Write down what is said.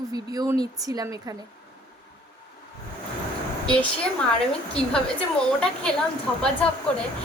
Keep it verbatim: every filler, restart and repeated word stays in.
Video নিচ্ছিলাম এখানে। এসে মার আমি কীভাবে যে মোমোটা খেলাম ঝপাঝপ করে।